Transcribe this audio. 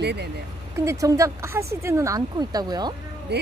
네네네. 근데 정작 하시지는 않고 있다고요? 네.